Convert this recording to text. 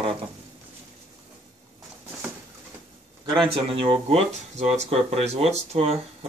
Гарантия на него год, заводское производство.